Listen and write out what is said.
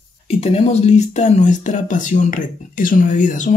Y tenemos lista nuestra Pasión Red. Es una bebida sumamente